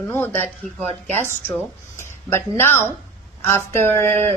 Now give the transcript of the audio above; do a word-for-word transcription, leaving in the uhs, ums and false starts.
Know that he got gastro, but now after.